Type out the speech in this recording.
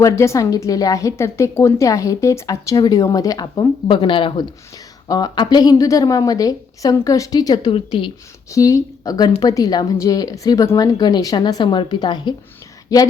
वर्ज्य सांगितलेले आहे, तर ते कोणते आहे तेच आजच्या व्हिडिओमध्ये आपण बघणार आहोत. आपल्या हिंदू धर्मामध्ये संकष्टी चतुर्थी ही गणपतीला म्हणजे श्री भगवान गणेशांना समर्पित आहे. या.